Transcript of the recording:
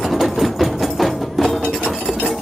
(no speech)